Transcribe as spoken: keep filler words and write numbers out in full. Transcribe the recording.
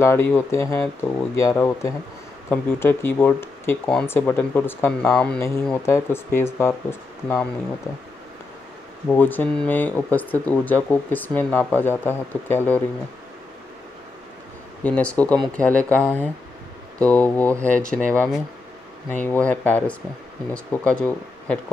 खिलाड़ी होते हैं? तो वो ग्यारह होते हैं। कंप्यूटर कीबोर्ड के कौन से बटन पर उसका नाम नहीं होता है? तो स्पेस बार पर उसका नाम नहीं होता है। भोजन में उपस्थित ऊर्जा को किस में नापा जाता है? तो कैलोरी में। यूनेस्को का मुख्यालय कहाँ है? तो वो है जिनेवा में, नहीं वो है पेरिस में। यूनेस्को का जो हेडक्वार्टर।